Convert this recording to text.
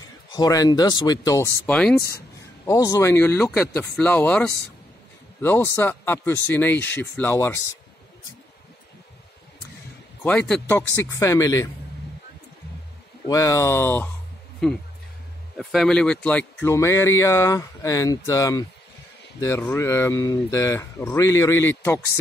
Horrendous with those spines. Also, when you look at the flowers, those are Apocynaceae flowers. Quite a toxic family. Well, a family with like plumeria and the really, really